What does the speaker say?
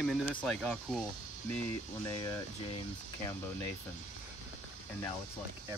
Into this like, oh cool, me, Linnea, James, Cambo, Nathan, and now it's like